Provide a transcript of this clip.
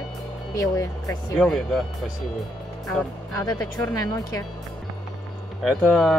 Белые, красивые. Белые, да, красивые. А вот это черная Nokia? Это